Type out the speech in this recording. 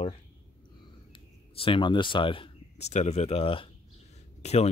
Same on this side. Instead of it killing.